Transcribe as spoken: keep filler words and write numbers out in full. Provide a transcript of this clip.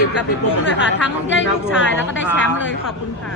กับพี่ปุ้มเลยค่ะ ทั้งได้ลูกชายแล้วก็ได้แชมป์เลยขอบคุณค่ะ